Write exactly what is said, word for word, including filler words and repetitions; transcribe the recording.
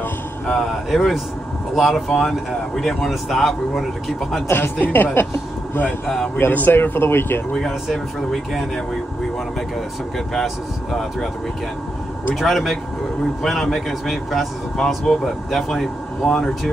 Uh, it was a lot of fun. Uh, we didn't want to stop. We wanted to keep on testing, but but uh, we got to save it for the weekend. We got to save it for the weekend, and we, we want to make a, some good passes uh, throughout the weekend. We try to make, we plan on making as many passes as possible, but definitely one or two.